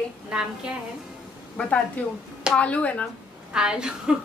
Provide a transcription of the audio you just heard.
नाम क्या है? बताती हूँ। आलू है ना? आलू।